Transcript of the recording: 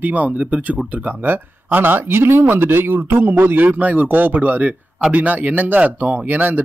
டீமாக வந்துட்டு பிரித்து கொடுத்துருக்காங்க. ஆனால் இதுலேயும் வந்துட்டு இவர் தூங்கும்போது எழுப்புனா இவர் கோவப்படுவார் அப்படின்னா என்னங்க அர்த்தம்? ஏன்னா இந்த